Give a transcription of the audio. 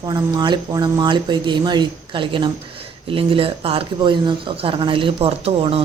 പോകണം, മാളിൽ പോകണം, മാളിൽ പോയി ഗെയിം കളിക്കണം, ഇല്ലെങ്കിൽ പാർക്കിൽ പോയി നിന്ന് കറങ്ങണം, ഇല്ലെങ്കിൽ പുറത്ത് പോകണം.